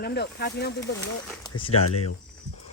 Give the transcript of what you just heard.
น้ำดอกพาพี่น้องไปเบิ่งโลก ให้สิดาเร็ว